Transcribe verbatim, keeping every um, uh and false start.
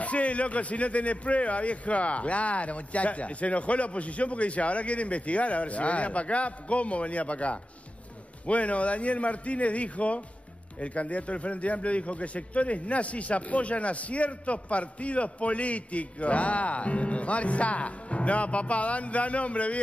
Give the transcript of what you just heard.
Sí, loco, si no tenés prueba, vieja. Claro, muchacha. Se enojó la oposición porque dice, ahora quiere investigar, a ver si Claro. venía para acá, cómo venía para acá. Bueno, Daniel Martínez dijo, el candidato del Frente Amplio dijo que sectores nazis apoyan a ciertos partidos políticos. Claro. Marcha. No, papá, dan, da nombre, viejo.